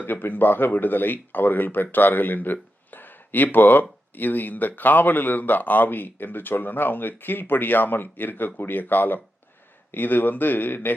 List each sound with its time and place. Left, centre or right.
0.1 s speech: left